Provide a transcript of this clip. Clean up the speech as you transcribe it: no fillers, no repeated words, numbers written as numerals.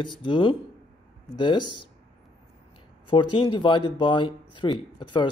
Let's do this. 14 divided by 3. At first.